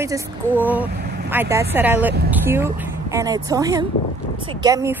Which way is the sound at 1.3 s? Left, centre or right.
Centre.